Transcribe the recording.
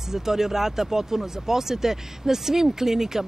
Zatvorio vrata potpuno za posete na svim klinikama.